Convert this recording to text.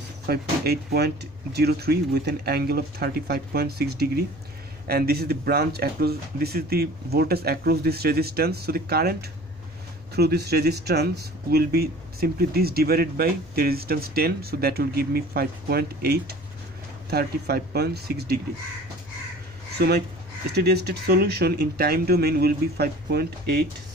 58.03 with an angle of 35.6 degree, and this is the branch across, this is the voltage across this resistance. So the current through this resistance will be simply this divided by the resistance 10, so that will give me 5.8 35.6 degree. So my steady state solution in time domain will be 5.8.